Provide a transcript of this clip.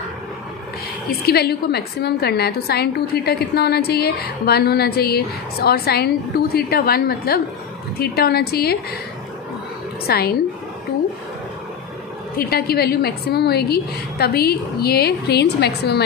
इसकी वैल्यू को मैक्सिमम करना है तो साइन 2 थीटा कितना होना चाहिए, 1 होना चाहिए, और साइन 2 थीटा 1 मतलब थीटा होना चाहिए, साइन 2 थीटा की वैल्यू मैक्सिमम होएगी तभी ये रेंज मैक्सिमम।